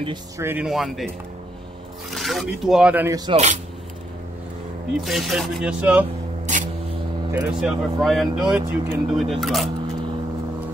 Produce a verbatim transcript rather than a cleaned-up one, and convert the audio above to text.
This trade in one day. Don't be too hard on yourself. Be patient with yourself. Tell yourself if Ryan do it, you can do it as well.